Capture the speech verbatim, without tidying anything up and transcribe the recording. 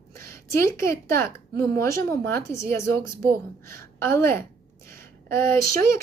Тільки так ми можемо мати зв'язок з Богом. Але що якщо